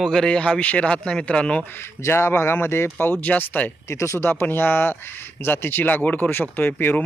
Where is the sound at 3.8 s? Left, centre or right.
Left.